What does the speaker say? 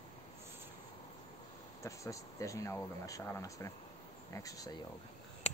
To što se težina ovoga maršala naspram Nexusa i ovoga.